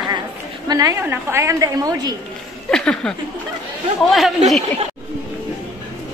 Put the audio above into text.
Manayaw na ako. I am the emoji. OMG.